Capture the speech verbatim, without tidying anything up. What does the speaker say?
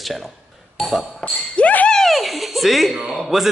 Channel. Club. Yay! See? Was it